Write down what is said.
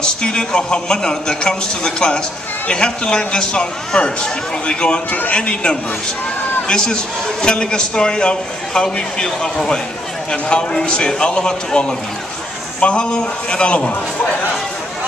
Student or haumana that comes to the class, they have to learn this song first before they go on to any numbers. This is telling a story of how we feel of Hawaii and how we say aloha to all of you. Mahalo and aloha.